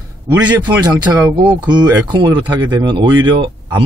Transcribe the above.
우리 제품을 장착하고 그 에코 모드로 타게 되면 오히려 안